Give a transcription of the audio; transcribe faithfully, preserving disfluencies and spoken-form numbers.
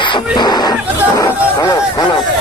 Hello, hello.